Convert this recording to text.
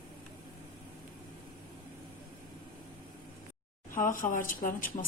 Hava kabarcıklarının çıkması.